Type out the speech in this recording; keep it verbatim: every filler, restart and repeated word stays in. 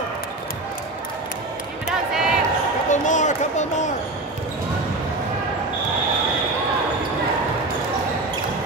Keep it up, Zane. Couple more, couple more.